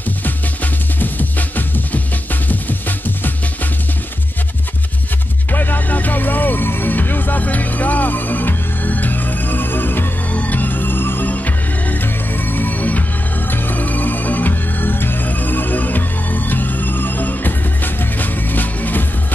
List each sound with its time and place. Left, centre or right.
5.5 s music: left
12.5 s music: left